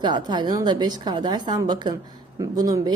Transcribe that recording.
Taylan'a da 5K dersen bakın bunun